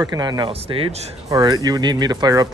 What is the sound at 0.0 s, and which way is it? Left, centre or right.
Speech, centre.